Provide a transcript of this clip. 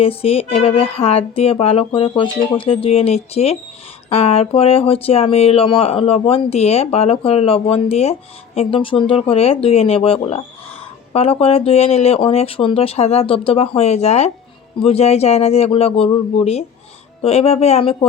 দিয়েছি। এভাবে হাত দিয়ে ভালো করে কষলে কষলে ধুয়ে নিচ্ছি। আর পরে হচ্ছে আমি লবণ দিয়ে ভালো করে লবণ দিয়ে একদম সুন্দর করে ধুয়ে নেব। এগুলা ভালো করে ধুয়ে নিলে অনেক সুন্দর সাদা দবদবা হয়ে যায়, বোঝাই যায় না যে এগুলো গরুর বুড়ি। তো এভাবে আমি।